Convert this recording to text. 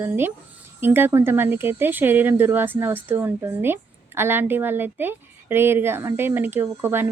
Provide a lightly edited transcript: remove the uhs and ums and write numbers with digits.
ఇంకా కొంతమందికి అయితే శరీరం దుర్వాసన వస్తూ ఉంటుంది. అలాంటి వాళ్ళైతే రేర్గా అంటే మనకి ఒక 1.